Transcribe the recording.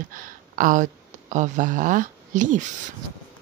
out of a leaf.